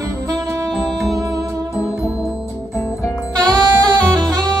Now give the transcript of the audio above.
(no speech)